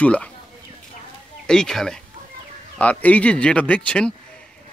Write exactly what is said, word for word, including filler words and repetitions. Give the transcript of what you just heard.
চুলা এইখানে। আর এই যে যেটা দেখছেন।